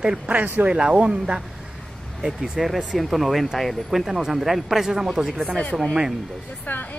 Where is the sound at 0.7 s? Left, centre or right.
Centre.